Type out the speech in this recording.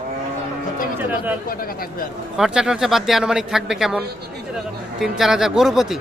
খরচা টরচা বাদ দিয়ে আনুমানিক থাকবে কেমন? 3-4 হাজার গরুপতি।